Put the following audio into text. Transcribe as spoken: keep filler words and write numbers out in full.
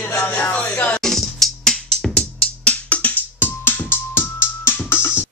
It all out.